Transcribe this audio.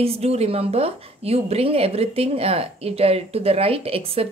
Please do remember, you bring everything to the right except